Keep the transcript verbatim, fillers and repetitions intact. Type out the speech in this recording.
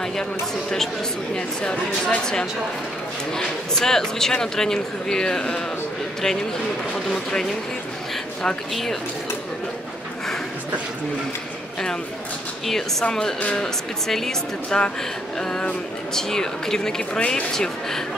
Ярмарці теж присутня ця організація. Це, звичайно, тренінгові е, тренінги, ми проводимо тренінги. Так, і, е, і саме е, спеціалісти та е, ті керівники проєктів.